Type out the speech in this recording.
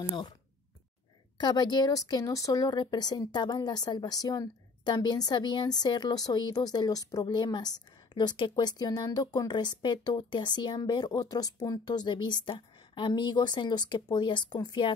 Honor. Caballeros que no solo representaban la salvación, también sabían ser los oídos de los problemas, los que cuestionando con respeto te hacían ver otros puntos de vista, amigos en los que podías confiar.